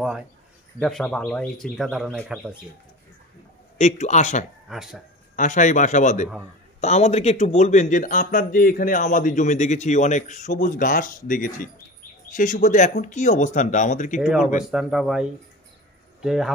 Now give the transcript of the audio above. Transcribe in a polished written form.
হয়, ব্যবসা ভালো হয়, এই চিন্তা ধারণায় খাটাচ্ছি। একটু আশায়। আশা। আশায় বা আশাবাদে। হ্যাঁ। তা আমাদেরকে একটু বলবেন যে আপনার যে এখানে আমাদের জমি দেখেছি, অনেক সবুজ ঘাস দেখেছি, সেই সুবাদে এখন কি অবস্থানটা আমাদেরকে একটু এই বলবেন। অবস্থানটা ভাই যে।